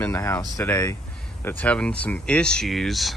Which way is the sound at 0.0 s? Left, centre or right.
Centre.